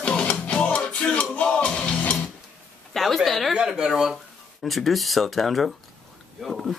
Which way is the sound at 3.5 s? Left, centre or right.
Centre.